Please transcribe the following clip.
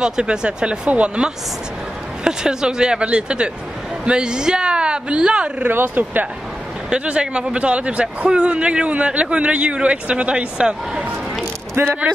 Var typ en sån här telefonmast. För att det såg så jävla litet ut. Men jävlar vad stort det är. Jag tror säkert man får betala typ så här 700 kronor eller 700 euro extra för att ta hissen. Det är därför det.